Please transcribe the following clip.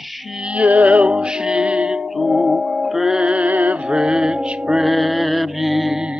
Și eu și tu pe veci perim.